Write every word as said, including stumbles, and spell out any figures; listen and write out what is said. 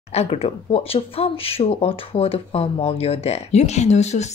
Agrodome. Watch a farm show or tour the farm while you're there. You can also